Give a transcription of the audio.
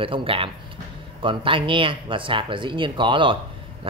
Thông cảm. Còn tai nghe và sạc là dĩ nhiên có rồi.